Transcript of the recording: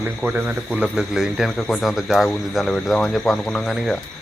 ఇంకోటి ఏంటంటే కుళ్ళ ప్లేస్ లేదు. ఇంటి వెనక కొంచెం అంత జాగా ఉంది, దాంట్లో పెడదామని చెప్పి అనుకున్నాం. కానీ ఇక.